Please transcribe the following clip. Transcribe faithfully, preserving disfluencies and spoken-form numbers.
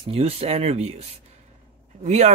News and Reviews. We are